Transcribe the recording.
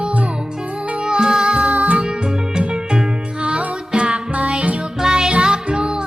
พวง เขาจากไปอยู่ไกลลับลว